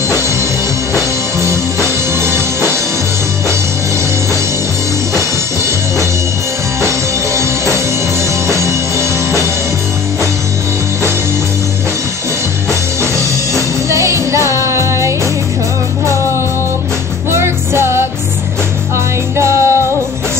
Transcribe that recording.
Late night, come home, work sucks, I know.